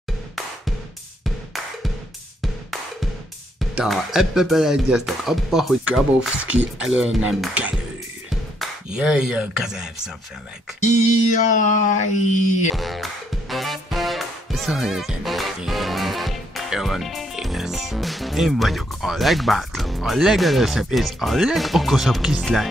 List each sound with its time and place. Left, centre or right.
2.4 s music: centre
3.7 s speech: centre
10.8 s a sound: centre
12.7 s speech: centre